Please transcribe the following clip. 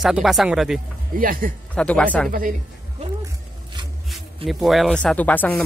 Satu pasang berarti? Iya. Satu pasang. Ini poel satu pasang.